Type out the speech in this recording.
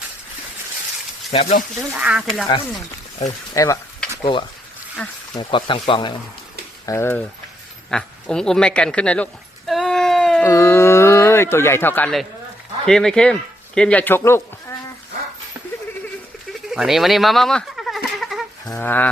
แบบลง เดินอาเสร็จแล้ว อ่ะ คุณเนี่ย เออไอ้วะกูวะ อ่ะ เนี่ยกวับทางปองเลย เออ อ่ะอุ้มแม่แกนขึ้นหน่อยลูก เอ้ยตัวใหญ่เท่ากันเลย เข้มไหมเข้มเข้มอย่าฉกลูก มานี่มานี่มามามา